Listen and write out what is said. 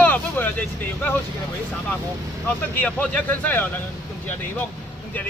要卖偌济？一块用较好，是个卖300块。哦，转去啊，铺一下坑屎哦，人用一个柠檬，用一个。